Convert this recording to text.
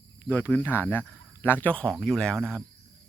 โดยพื้นฐานเนี่ยรักเจ้าของอยู่แล้วนะครับ